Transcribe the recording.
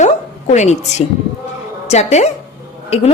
করে নিচ্ছি, যাতে এগুলো।